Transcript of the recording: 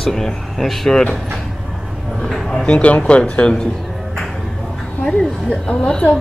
Something here. I'm sure that. I think I'm quite healthy. What is a lot of